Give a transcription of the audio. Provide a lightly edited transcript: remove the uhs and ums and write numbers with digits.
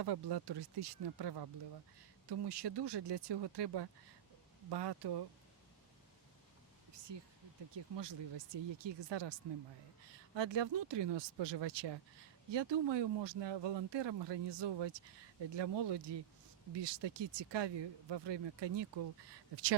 Була туристично приваблива, тому що дуже для цього треба багато всіх таких можливостей, яких зараз немає. А для внутрішнього споживача, я думаю, можна волонтерам організовувати для молоді більш такі цікаві во время канікул в час.